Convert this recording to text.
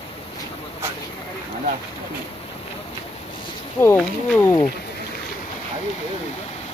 Oh.